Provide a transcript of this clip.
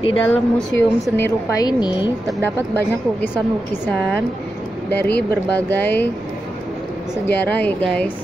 Di dalam museum seni rupa ini terdapat banyak lukisan-lukisan dari berbagai sejarah ya guys.